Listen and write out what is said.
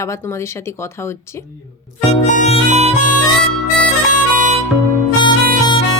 আবার তোমাদের সাথে কথা হচ্ছে।